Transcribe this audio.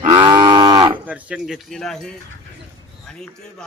दर्शन घेतलेलं आहे आणि ते.